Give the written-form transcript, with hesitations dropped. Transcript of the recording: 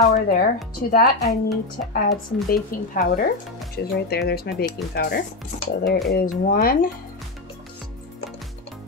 There. To that, I need to add some baking powder, which is right there. There's my baking powder. So there is 1.